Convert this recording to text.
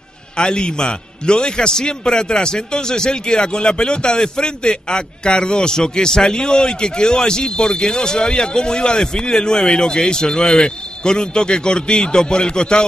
A Lima, lo deja siempre atrás, entonces él queda con la pelota de frente a Cardoso, que salió y que quedó allí porque no sabía cómo iba a definir el 9, y lo que hizo el 9 con un toque cortito por el costado.